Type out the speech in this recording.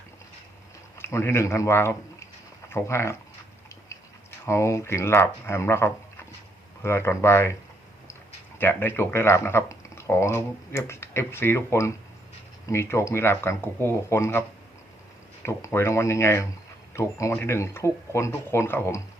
วันตี้ 1 ธันวาครับ 65 เฮากิ๋นลาบแหมแล้วครับ เพื่อต๋อนบ่ายจะได้โจคได้ลาภนะครับ ขอหื้อเอฟซีทุกคนมีโจคมีลาภกั๋นกู้กู้คนครับ ถูกหวยรางวัลใหญ่ๆ ถูกรางวัลตี้ 1 ทุกคนทุกคนครับผม